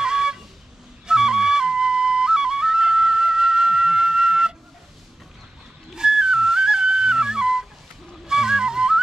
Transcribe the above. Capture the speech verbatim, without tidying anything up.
(no speech)